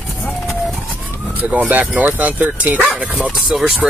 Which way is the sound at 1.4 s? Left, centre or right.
Right.